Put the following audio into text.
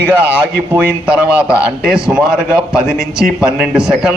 ఆగిపోయిన తర్వాత అంటే సుమారుగా 10 నుంచి 12 సెకండ్లు.